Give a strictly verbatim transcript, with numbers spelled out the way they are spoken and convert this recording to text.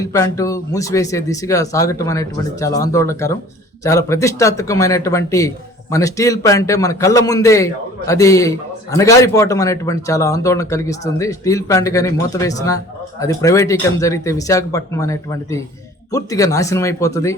Plant మూసివేసే దిశగా సాగటం అనేటువంటి చాలా ఆందోళనకరం. చాలా ప్రతిష్టాత్మకమైనటువంటి మన స్టీల్ ప్లాంట్ మన కళ్ళ ముందే అది అణగారిపోవటం అనేటువంటి చాలా ఆందోళన కలిగిస్తుంది. స్టీల్ ప్లాంట్ కానీ మూత వేసినా, అది ప్రైవేటీకరణ జరిగితే విశాఖపట్నం అనేటువంటిది పూర్తిగా నాశనం అయిపోతుంది.